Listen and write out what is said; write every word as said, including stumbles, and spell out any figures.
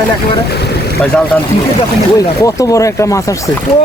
ওই কত বড় একটা মাছ আসছে।